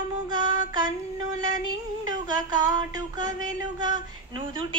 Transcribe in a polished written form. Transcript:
కన్నుల నిండుగా కాటుక వెలుగా నుదుటి.